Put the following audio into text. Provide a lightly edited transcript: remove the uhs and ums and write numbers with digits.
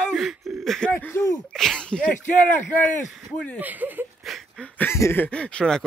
Că tu ești ăla care spune. Și una.